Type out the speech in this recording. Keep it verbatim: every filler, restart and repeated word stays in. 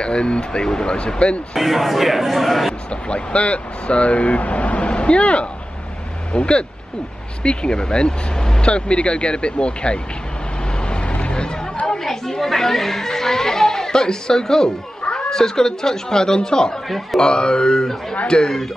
And they organise events and stuff like that, so yeah, all good. Ooh, speaking of events, time for me to go get a bit more cake. That is so cool. So it's got a touchpad on top. Oh, dude,